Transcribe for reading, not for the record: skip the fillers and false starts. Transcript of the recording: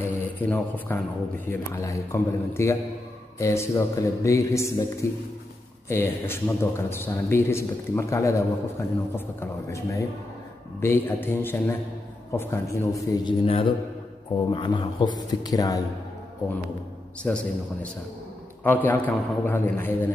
Inuu qofkan uu bixiyo, maxaa lahay, complimentiga. Sidoo kale pay respect, xushmadoo kale. Tusaale, pay respect markaa leedahay waa qofkan inuu qofka kale oo xushmeeyo. Pay attentionna qofkan inuu feejignaado oo macnaha qof fikiraayo oo noqdo. Sidaas ay noqonaysaa. Okay, halkan waxaan uga hadlaynaa ayadana.